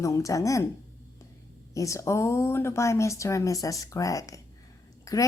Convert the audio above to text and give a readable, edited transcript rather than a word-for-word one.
농장은 is owned by Mr. and Mrs. Greg.